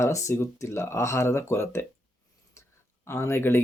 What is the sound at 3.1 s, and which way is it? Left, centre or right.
Speech, left.